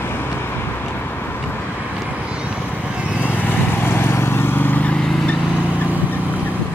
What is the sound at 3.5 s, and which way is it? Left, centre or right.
Vehicle, left.